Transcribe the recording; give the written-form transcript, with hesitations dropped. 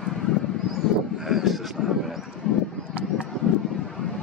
Yeah, it's just not having it.